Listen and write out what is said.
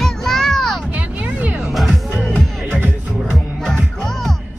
Loud. I can't hear you.